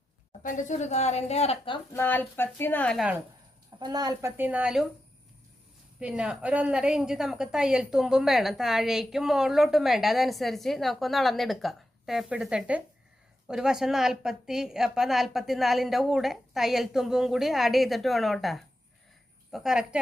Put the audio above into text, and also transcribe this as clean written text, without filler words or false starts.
അപ്പം എന്റെ ചുരിദാറിന്റെ ഇറക്കം 44 ആണ്. അപ്പം 44ഉം പിന്നെ ഒരു 1.5 ഇഞ്ച് നമുക്ക് തയ്യൽ തുമ്പും വേണം, താഴേക്കും മുകളിലോട്ടും വേണ്ട. അതനുസരിച്ച് നമുക്കൊന്ന് അളന്നെടുക്കാം. ടേപ്പ് എടുത്തിട്ട് ഒരു വശം 40, അപ്പം 44-ന്റെ കൂടെ തയ്യൽ തുമ്പും കൂടി ആഡ് ചെയ്തിട്ട് വേണം കേട്ടോ. അപ്പോൾ കറക്റ്റ്.